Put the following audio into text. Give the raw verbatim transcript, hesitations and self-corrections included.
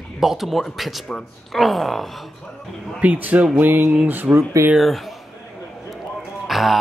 Baltimore and Pittsburgh. Ugh. Pizza, wings, root beer.